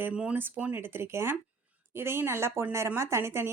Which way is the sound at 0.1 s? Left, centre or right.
Centre.